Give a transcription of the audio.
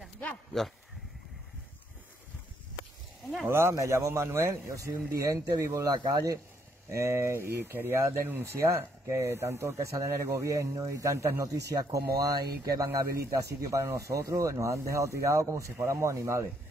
Ya. Hola, me llamo Manuel, yo soy un indigente, vivo en la calle y quería denunciar que tanto que sale en el gobierno y tantas noticias como hay que van a habilitar sitios para nosotros, nos han dejado tirados como si fuéramos animales.